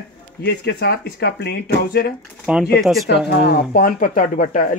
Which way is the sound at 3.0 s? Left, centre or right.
Left.